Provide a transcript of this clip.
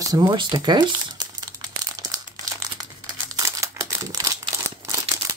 Some more stickers.